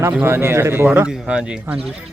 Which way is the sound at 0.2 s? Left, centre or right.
Right.